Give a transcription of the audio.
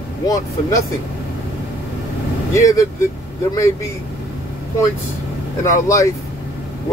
want for nothing. Yeah, there may be points in our life.